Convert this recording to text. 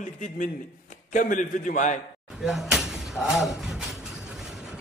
جديد مني. كمل الفيديو معايا. تعال.